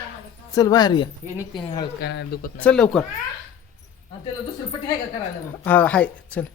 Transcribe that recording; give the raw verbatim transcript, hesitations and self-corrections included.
चल बाहेर ये. हे निघते नाही हळूच, काय नाही दुखत नाही. चल लवकर. आणि त्याला दुसरी पट्टी आहे का करायला मग? हा हाय, चल.